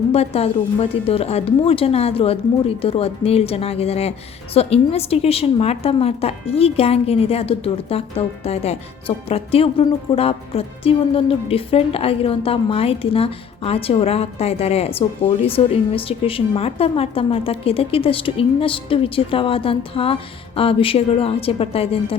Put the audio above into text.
9 ಆದರೂ, 9 ಇದ್ದವರು 13 ಜನ ಆದರೂ, 13 ಇದ್ದವರು 17 ಜನ ಆಗಿದ್ದಾರೆ. ಸೊ ಇನ್ವೆಸ್ಟಿಗೇಷನ್ ಮಾಡ್ತಾ ಮಾಡ್ತಾ ಈ ಗ್ಯಾಂಗ್ ಏನಿದೆ ಅದು ದೊಡ್ಡದಾಗ್ತಾ ಹೋಗ್ತಾ ಇದೆ. ಸೊ ಪ್ರತಿಯೊಬ್ಬರೂ ಕೂಡ ಪ್ರತಿಯೊಂದೊಂದು ಡಿಫ್ರೆಂಟ್ ಆಗಿರುವಂಥ ಮಾಹಿತಿನ ಆಚೆ ಹೊರ ಹಾಕ್ತಾ ಇದ್ದಾರೆ. ಸೊ ಪೊಲೀಸರು ಇನ್ವೆಸ್ಟಿಗೇಷನ್ ಮಾಡ್ತಾ ಮಾಡ್ತಾ ಮಾಡ್ತಾ ಕೆದಕಿದಷ್ಟು ಇನ್ನಷ್ಟು ವಿಚಿತ್ರವಾದಂತಹ ವಿಷಯಗಳು ಆಚೆ ಬರ್ತಾ ಇದೆ ಅಂತ.